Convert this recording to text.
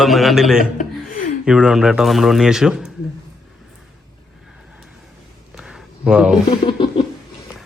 ഒന്ന് കണ്ടില്ലേ, ഇവിടെ ഉണ്ട് കേട്ടോ നമ്മുടെ ഉണ്ണിയേശു. വാവ്.